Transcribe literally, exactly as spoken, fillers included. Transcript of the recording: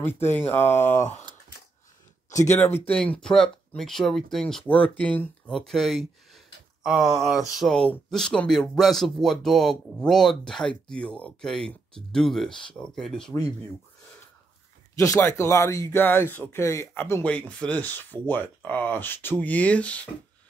Everything, uh, to get everything prepped, make sure everything's working, okay? Uh, so this is gonna be a Reservoir Dog raw type deal, okay, to do this, okay, this review. Just like a lot of you guys, okay, I've been waiting for this for what, uh, two years?